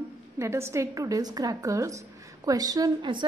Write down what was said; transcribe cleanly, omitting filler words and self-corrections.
Let us take today's crackers. Question.